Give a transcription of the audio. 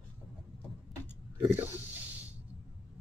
There we go.